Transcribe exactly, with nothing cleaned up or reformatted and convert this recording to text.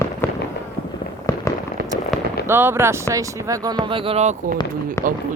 Dobra, szczęśliwego nowego roku ogólnie.